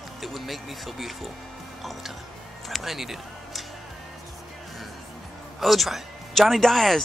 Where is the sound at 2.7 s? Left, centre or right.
Centre.